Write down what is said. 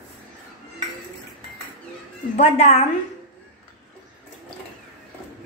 बदाम.